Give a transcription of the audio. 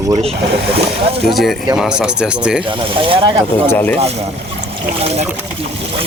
তো যে মাছ আস্তে আস্তে তাদের জালে।